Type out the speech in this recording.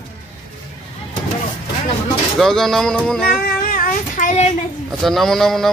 যাও যাও, নামো নামো নামো। আচ্ছা নামো নামো নামো।